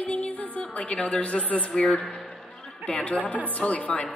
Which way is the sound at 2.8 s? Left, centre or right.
Left.